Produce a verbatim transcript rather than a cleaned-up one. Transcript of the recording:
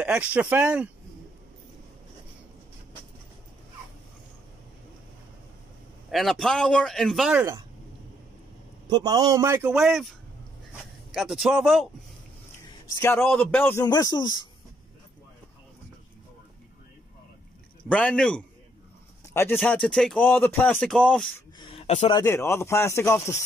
Extra fan and a power inverter. Put my own microwave. Got the twelve volt. It's got all the bells and whistles. Brand new. I just had to take all the plastic off. That's what I did. All the plastic off the